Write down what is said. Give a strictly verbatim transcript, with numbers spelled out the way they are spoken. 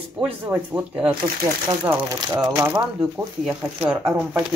Использовать вот то, что я сказала, вот лаванду и кофе. Я хочу аромапакет.